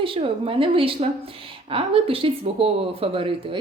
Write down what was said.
Що в мене вийшло. А ви пишіть свого фавориту.